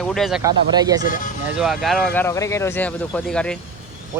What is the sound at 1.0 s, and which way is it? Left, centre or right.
Speech, left.